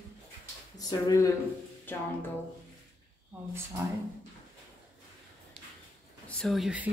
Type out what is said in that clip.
It's a really jungle outside. So you feel.